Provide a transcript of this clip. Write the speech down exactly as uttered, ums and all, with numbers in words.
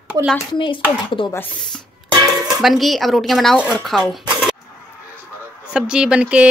और लास्ट में इसको ढक दो, बस बन गई। अब रोटियां बनाओ और खाओ। सब्जी बनके।